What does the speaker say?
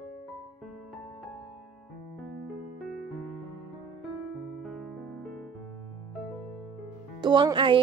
Tuang air.